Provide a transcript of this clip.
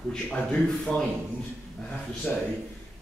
Which I do find, I have to say,